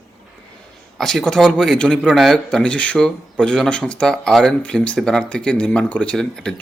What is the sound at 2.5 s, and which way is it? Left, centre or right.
Speech, centre.